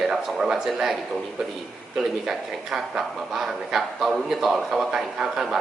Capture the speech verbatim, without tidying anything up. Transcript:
ระดับ สองร้อย วันเส้นแรกอยู่ตรงนี้พอดี ก็เลยมีการแข็งค่ากลับมาบ้างนะครับตอนลุ้นกันต่อนะครับว่าการแข็งค่าค่าบาท